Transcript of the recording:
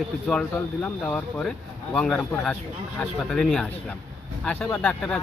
একটু জল টল দিলাম, দেওয়ার পরে গঙ্গারামপুর হাসপাতালে নিয়ে আসলাম। আসার পর ডাক্তাররা।